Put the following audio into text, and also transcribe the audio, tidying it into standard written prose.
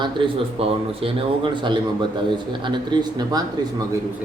35 horse પાવરનું છે, એને 39માં બતાવે છે અને 30ને 35માં કર્યું છે.